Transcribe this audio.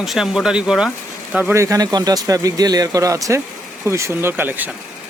অংশে এমব্রয়ডারি করা, তারপরে এখানে কন্ট্রাস্ট ফ্যাব্রিক দিয়ে লেয়ার করা আছে। খুবই সুন্দর কালেকশন।